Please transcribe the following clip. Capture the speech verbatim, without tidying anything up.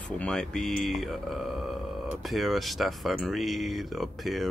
Might be uh, a pair of Staffan Reed, a pair.